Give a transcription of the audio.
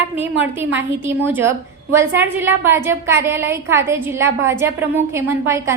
ની મળતી માહિતી મુજબ, વલસાડ જિલ્લા ભાજપ કાર્યાલય ખાતે જિલ્લા ભાજપ પ્રમુખ હેમંતભાઈ.